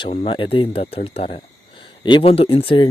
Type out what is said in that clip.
ಅವನ್ನ ಎದೆಯಿಂದ ತಳ್ತಾರೆ. ಈ ಒಂದು ಇನ್ಸಿಡೆಂಟ್.